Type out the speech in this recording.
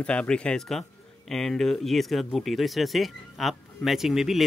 Fabric है इसका and ये इसके साथ बूटी, तो इस तरह से आप मैचिंग में भी ले।